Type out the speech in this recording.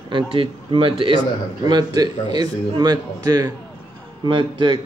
En dit met is met is met.